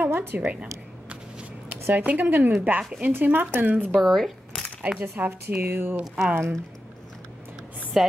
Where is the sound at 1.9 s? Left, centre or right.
Right.